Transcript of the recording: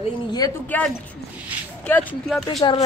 ये तू क्या क्या चूतिया पे कर रहा है?